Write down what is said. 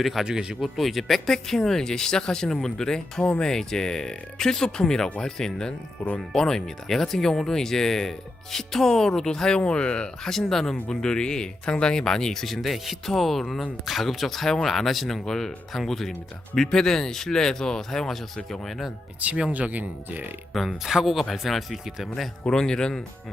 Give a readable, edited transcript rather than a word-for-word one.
가지고 계시고, 또 이제 백패킹을 이제 시작하시는 분들의 처음에 이제 필수품이라고 할 수 있는 그런 버너입니다. 얘 같은 경우는 이제 히터로도 사용을 하신다는 분들이 상당히 많이 있으신데 히터는 가급적 사용을 안 하시는 걸 당부드립니다. 밀폐된 실내에서 사용하셨을 경우에는 치명적인 이제 그런 사고가 발생할 수 있기 때문에 그런 일은